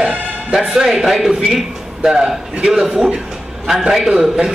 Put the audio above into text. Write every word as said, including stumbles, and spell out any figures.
That's why I try to feed the, give the food and try to encourage.